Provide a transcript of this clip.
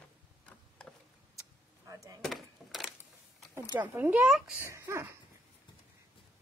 Oh, dang it. A jumping jacks? Huh.